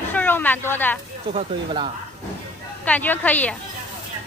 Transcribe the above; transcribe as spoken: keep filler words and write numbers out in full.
瘦肉蛮多的。这块可以不啦？感觉可以。